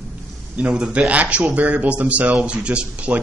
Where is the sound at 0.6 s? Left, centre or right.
Right.